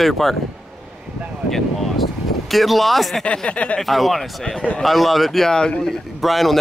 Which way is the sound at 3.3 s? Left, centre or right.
Left.